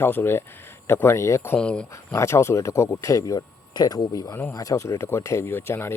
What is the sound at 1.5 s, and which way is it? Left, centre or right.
Speech, centre.